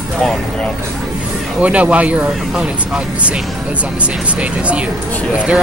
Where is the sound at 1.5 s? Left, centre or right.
Centre.